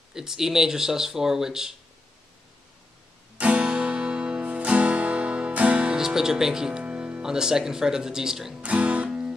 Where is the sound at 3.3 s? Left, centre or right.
Right.